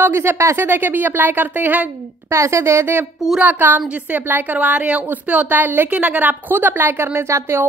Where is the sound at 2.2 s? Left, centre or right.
Right.